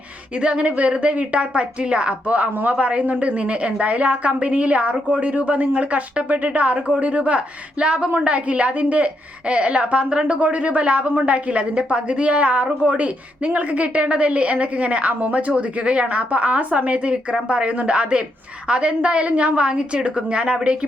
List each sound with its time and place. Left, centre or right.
0.3 s a woman's voice: right